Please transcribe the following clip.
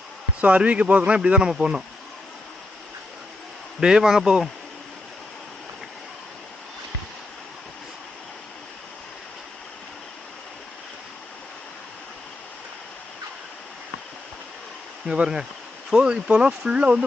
So அருவிக்கு போகிறதுனா இப்படி தான் நம்ம போகணும். அப்படியே வாங்க போவோம். இங்கே பாருங்கள். ஸோ இப்போலாம் ஃபுல்லாக வந்து.